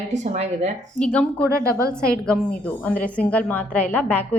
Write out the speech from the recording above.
ಚೆನ್ನಾಗಿದೆ. ಈ ಗಮ್ ಕೂಡ double side gum ಇದು, ಅಂದರೆ ಸಿಂಗಲ್ ಮಾತ್ರ ಇಲ್ಲ, ಬ್ಯಾಕು.